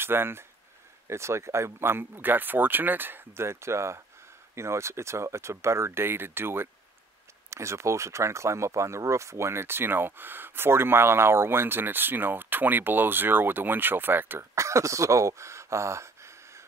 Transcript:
Then it's like I'm got fortunate that you know, it's a better day to do it as opposed to trying to climb up on the roof when it's, you know, 40 mile an hour winds and it's, you know, 20 below zero with the wind chill factor. So.